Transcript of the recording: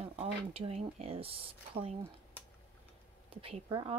All I'm doing is pulling the paper off.